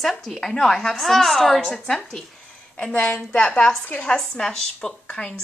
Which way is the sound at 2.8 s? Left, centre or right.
Left.